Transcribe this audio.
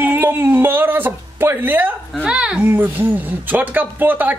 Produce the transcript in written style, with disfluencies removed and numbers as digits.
मरस पहले छोटका पोता।